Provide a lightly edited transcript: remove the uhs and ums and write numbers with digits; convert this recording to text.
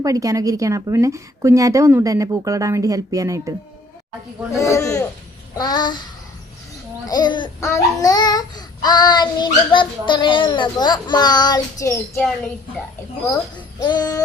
പഠിക്കാനൊക്കെ ഇരിക്കുകയാണ്. അപ്പോൾ പിന്നെ കുഞ്ഞാറ്റ വന്നിട്ട് എന്നെ പൂക്കളിടാൻ വേണ്ടി ഹെൽപ്പ് ചെയ്യാനായിട്ട്. അന്ന് ആനിന്റെ ബർത്ത്ഡേ വന്നപ്പോ മാൾ ചേച്ചിയാണ് ഇട്ട. ഇപ്പൊ.